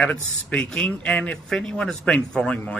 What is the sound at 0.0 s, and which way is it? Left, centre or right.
Speech, centre.